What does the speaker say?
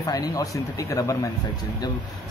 Refining और synthetic rubber manufacturing. जब